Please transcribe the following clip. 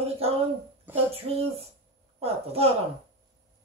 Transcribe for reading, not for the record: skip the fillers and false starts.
Already gone? Dead trees? We'll have to let them.